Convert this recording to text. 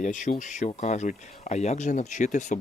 Я чув, що кажуть, а як же навчити собаку?